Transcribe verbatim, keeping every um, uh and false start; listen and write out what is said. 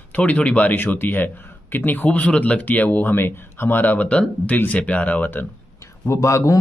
थोड़ी थोड़ी बारिश होती है, कितनी खूबसूरत लगती है वो हमें। हमारा वतन दिल से प्यारा वतन। वो बागों।